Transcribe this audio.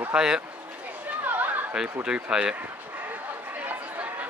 Pay it. People do pay it.